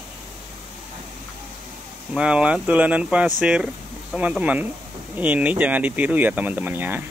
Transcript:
Malah dolanan pasir, teman-teman. Ini jangan ditiru ya teman-teman ya.